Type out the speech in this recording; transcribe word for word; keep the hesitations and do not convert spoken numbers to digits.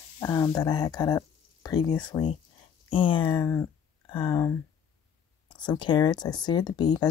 um, that I had cut up previously, and um, some carrots. I seared the beef.